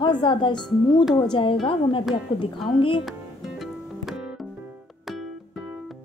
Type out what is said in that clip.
ज़्यादा स्मूथ हो जाएगा, वो मैं अभी आपको दिखाऊंगी।